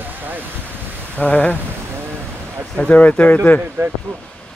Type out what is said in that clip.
Oh, yeah? Right there, right there, right there. There too.